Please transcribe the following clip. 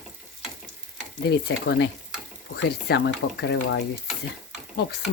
Дивіться, як вони пухирцями покриваються.